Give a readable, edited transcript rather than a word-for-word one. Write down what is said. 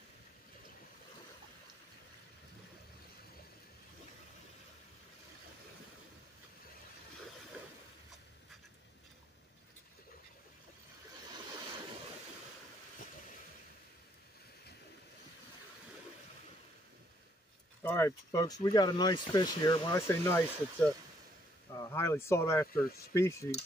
All right, folks, we got a nice fish here. When I say nice, it's a highly sought after species.